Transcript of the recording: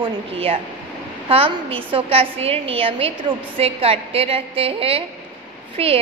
किया। हम बीसों का सिर नियमित रूप से काटते रहते हैं। फिर।